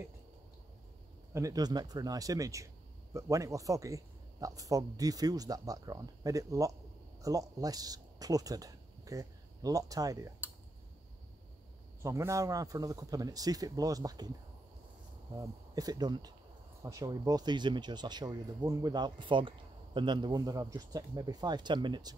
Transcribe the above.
And it does make for a nice image. But when it was foggy, that fog diffused that background, made it a lot less cluttered, okay, a lot tidier. So I'm going to hang around for another couple of minutes, see if it blows back in. If it doesn't, I'll show you both these images. I'll show you the one without the fog and then the one that I've just taken maybe 5-10 minutes ago.